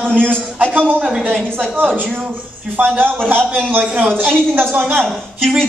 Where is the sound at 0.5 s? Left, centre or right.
Right.